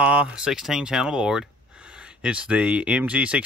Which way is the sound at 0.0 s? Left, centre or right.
Centre.